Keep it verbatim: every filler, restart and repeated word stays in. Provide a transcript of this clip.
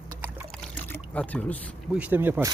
Atıyoruz. Bu işlemi yaparken